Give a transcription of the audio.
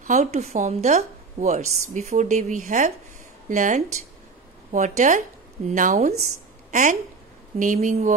How to form the words. Before day we have learnt what are nouns and naming.